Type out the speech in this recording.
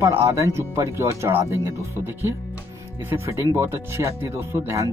पर आधा इंच ऊपर की ओर चढ़ा देंगे दोस्तों। देखिए इसे फिटिंग बहुत अच्छी आती है दोस्तों, ध्यान।